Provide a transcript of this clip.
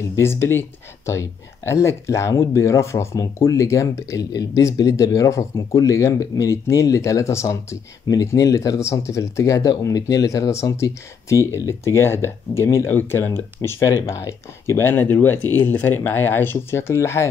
ال base plate. طيب قال لك العمود بيرفرف من كل جنب، ال base plate ده بيرفرف من كل جنب من 2 ل 3 سم، من 2 ل 3 سم في الاتجاه ده، ومن 2 ل 3 سم في الاتجاه ده. جميل قوي الكلام ده، مش فارق معايا. يبقى أنا دلوقتي إيه اللي فارق معايا؟ عايز أشوف شكل اللحام.